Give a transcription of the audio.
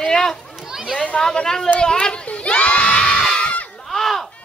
លេងមកប៉ុណ្ណឹងលឺអត់? ល្អ។